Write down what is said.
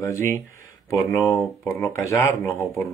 allí por no callarnos o por